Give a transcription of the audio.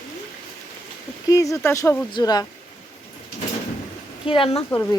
কি জুতা সবুজ জোড়া? কি রান্না করবি?